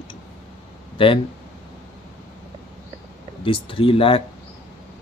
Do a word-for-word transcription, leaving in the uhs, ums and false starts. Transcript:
Then this three lakh.